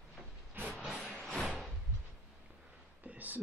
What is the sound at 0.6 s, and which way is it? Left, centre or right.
Vehicle, right.